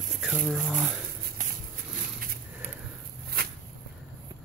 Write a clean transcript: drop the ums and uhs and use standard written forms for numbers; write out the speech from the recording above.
The cover off.